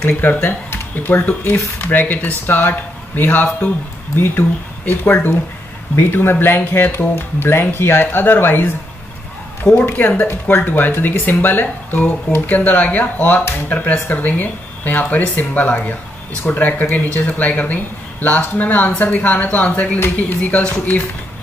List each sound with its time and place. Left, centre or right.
0.0 s speech: left